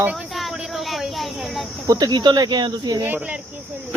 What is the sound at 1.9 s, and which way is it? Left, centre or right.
Speech, right.